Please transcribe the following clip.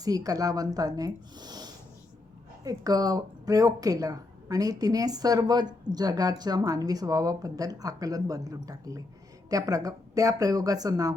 कलावंताने एक प्रयोग केला आणि तिने सर्व जगाच्या मानवी स्वभावाबद्दल आकलन बदलून टाकले. त्या प्रयोगाचं नाव.